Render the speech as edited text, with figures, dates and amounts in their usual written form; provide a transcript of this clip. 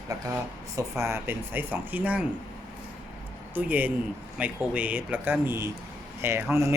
แล้วก็โซฟาเป็นไซส์2ที่นั่ง ตู้เย็นไมโครเวฟแล้วก็มีแอร์ห้องนั่งเล่น.